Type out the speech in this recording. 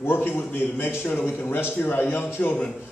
Working with me to make sure that we can rescue our young children.